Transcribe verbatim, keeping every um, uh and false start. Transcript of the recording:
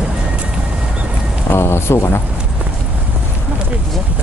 ああ、そうかな。なんかテレビ。